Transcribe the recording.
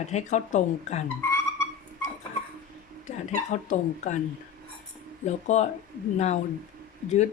ให้เขาตรงกัน จัดให้เขาตรงกัน แล้วก็เนา ยึด